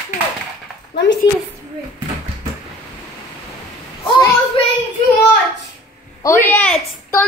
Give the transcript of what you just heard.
Let me see this rain. Oh, it's raining too much. Oh yeah, it's